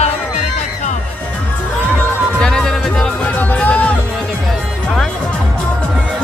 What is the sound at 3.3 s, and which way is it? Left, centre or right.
Music, left.